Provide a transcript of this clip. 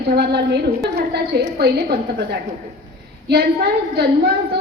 जवाहरलाल नेहरू भारताचे पहिले पंतप्रधान होते. यांचा जन्म जो